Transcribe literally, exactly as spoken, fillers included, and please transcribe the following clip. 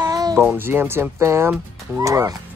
Bom dia, M T M fam. Mwah.